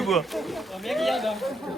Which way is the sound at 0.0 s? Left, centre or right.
Centre.